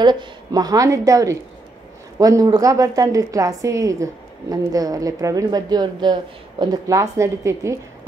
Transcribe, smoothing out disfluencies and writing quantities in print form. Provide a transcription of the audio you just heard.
ಮಹಾನ್ ಇದ್ದಾವ್ರಿ. ಒಂದು ಹುಡುಗ ಬರ್ತಾನೆ ರೀ ಕ್ಲಾಸಿಗೆ, ಈಗ ನಂದು ಅಲ್ಲಿ ಪ್ರವೀಣ್ ಬದ್ದಿಯವ್ರದ್ದು ಒಂದು ಕ್ಲಾಸ್ ನಡಿತೈತಿ.